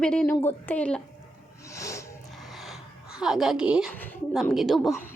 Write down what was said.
ಬೇರೆ ಏನೂ ಗೊತ್ತೇ ಇಲ್ಲ. ಹಾಗಾಗಿ ನಮಗಿದು.